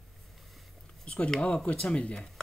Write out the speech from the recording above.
उसका जवाब आपको अच्छा मिल जाए।